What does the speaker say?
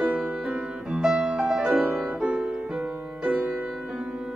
(no speech)